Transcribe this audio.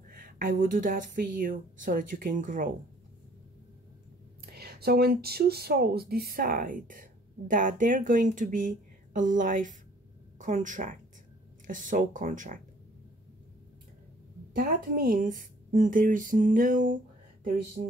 I will do that for you so that you can grow. So when two souls decide that they're going to be a life contract, a soul contract, that means there is no